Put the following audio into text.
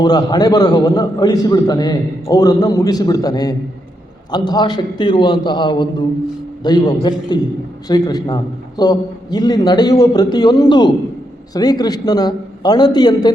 ಅವರ ಹಣೆ ಬರಹವನ್ನು ಅಳಿಸಿಬಿಡ್ತಾನೆ, ಅವರನ್ನು ಮುಗಿಸಿಬಿಡ್ತಾನೆ. ಅಂತಹ ಶಕ್ತಿ ಇರುವಂತಹ ಒಂದು ದೈವ ವ್ಯಕ್ತಿ ಶ್ರೀಕೃಷ್ಣ. ಸೊ ಇಲ್ಲಿ ನಡೆಯುವ ಪ್ರತಿಯೊಂದು ಶ್ರೀಕೃಷ್ಣನ ಅಣತಿಯಂತೆ.